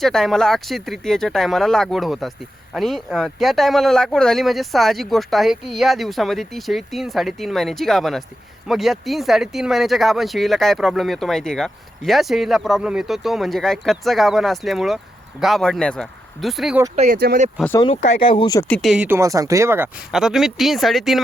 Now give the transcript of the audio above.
टायमाला, अक्षय तृतीयेच्या टायमाला लागवड होत असते आणि त्या टायमाला लागवड झाली म्हणजे साहजिक गोष्ट आहे की या दिवसामध्ये ती शेळी 3-3.5 महिन्याची गाभण असते. मग या 3-3.5 महिन्याच्या गाभण शेळीला काय प्रॉब्लेम येतो माहिती आहे का? या शेळीला प्रॉब्लेम येतो तो म्हणजे काय, कच्चं गाभण असल्यामुळं गाभडण्याचा. दुसरी गोष्ट, याच्यामध्ये फसवणूक काय काय होऊ शकते तेही तुम्हाला सांगतो. हे बघा, आता तुम्ही 3-3.5.